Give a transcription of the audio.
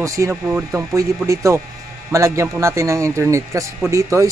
Kung sino po itong pwede po dito malagyan po natin ng internet. Kasi po dito.